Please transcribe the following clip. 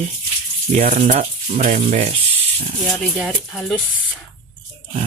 Biar ndak merembes. Biar dijari halus.